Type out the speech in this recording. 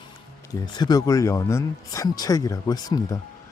새벽을 여는 산책이라고 했습니다.